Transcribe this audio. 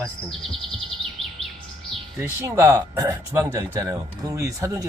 봤을 땐 그래. 제 시인과 주방장 있잖아요. 그 우리 사돈지.